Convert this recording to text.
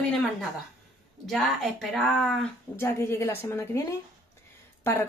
Viene más nada. Ya esperar ya que llegue la semana que viene para.